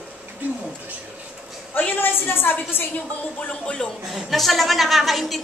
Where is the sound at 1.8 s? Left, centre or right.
Left.